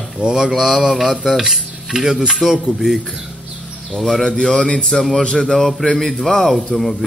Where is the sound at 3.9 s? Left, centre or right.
Centre.